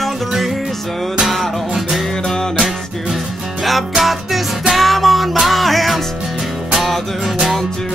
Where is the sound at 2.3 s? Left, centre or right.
Centre.